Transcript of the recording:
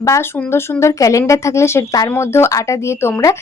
বা সুন্দর সুন্দর ক্যালেন্ডার থাকলে তার মধ্যেও আটা দিয়ে তোমরা।